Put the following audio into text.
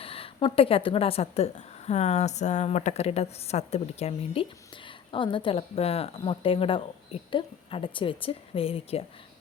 മുട്ടയ്ക്കകത്തും കൂടെ ആ സത്ത്, മുട്ടക്കറിയുടെ സത്ത് പിടിക്കാൻ വേണ്ടി ഒന്ന് മുട്ടയും കൂടെ ഇട്ട് അടച്ച് വെച്ച് വേവിക്കുക.